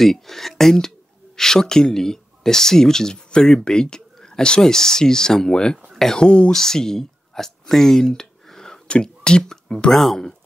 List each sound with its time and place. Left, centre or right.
0.0 s speech: centre; by 6.5 s left
6.5 s speech: centre